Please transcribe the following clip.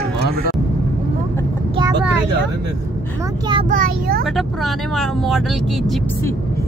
बेटा, क्या बकरे जा रहे हैं। क्या बेटा पुराने मॉडल की जिप्सी।